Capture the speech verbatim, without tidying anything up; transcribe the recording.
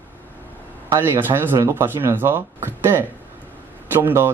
알리가 자연스레 높아지면서 그때 좀 더.